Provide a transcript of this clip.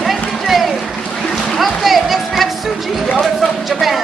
Thank you, Jay. Okay, next we have Suji, all the way from Japan.